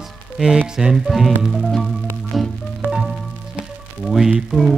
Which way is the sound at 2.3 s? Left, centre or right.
Centre.